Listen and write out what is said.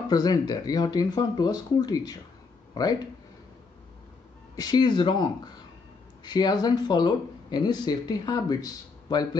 Present there. You have to inform to a school teacher, right? She is wrong. She hasn't followed any safety habits while playing.